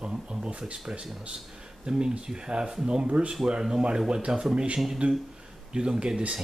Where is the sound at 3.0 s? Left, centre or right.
Right.